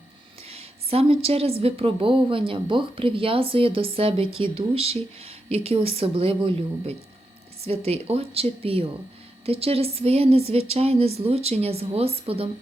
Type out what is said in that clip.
Саме через випробовування Бог прив'язує до себе ті душі, які особливо любить. Святий Отче Піо, ти через своє незвичайне злучення з Господом.